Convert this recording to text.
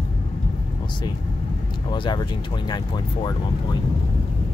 We'll see. I was averaging 29.4 at one point.